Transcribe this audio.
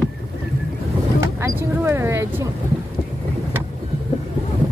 आथिं रुबायबाय आथिं।